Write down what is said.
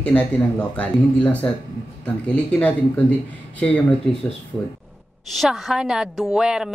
Natin ang local. Hindi lang sa tangkilikin natin, kundi siya yung nutritious food. Shahana Duerme.